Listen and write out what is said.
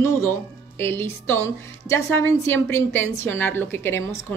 Nudo el listón. Ya saben, siempre intencionar lo que queremos con